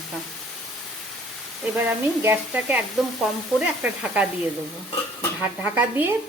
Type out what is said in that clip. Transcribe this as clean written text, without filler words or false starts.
এবার আমি গ্যাসটাকে একদম কম করে একটা ঢাকা দিয়ে দেবো। ঢাকা দিয়ে।